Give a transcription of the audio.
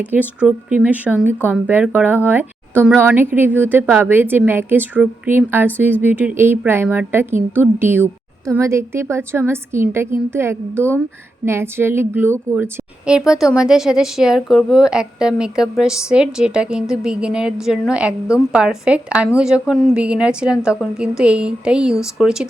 ম্যাকের strobe ক্রিমের সঙ্গে compare করা হয়। তোমরা অনেক রিভিউতে পাবে যে ম্যাকের স্ট্রোব ক্রিম আর সুইস বিউটির এই প্রাইমারটা কিন্তু ডিউপ। তোমরা দেখতেই পাচ্ছ আমার স্কিনটা কিন্তু একদম ন্যাচারালি গ্লো করছে। এরপর তোমাদের সাথে শেয়ার করব একটা makeup brush set, যেটা কিন্তু বিগিনারের জন্য একদম পারফেক্ট। আমিও যখন বিগিনার ছিলাম তখন কিন্তু এইটাই ইউজ করেছি।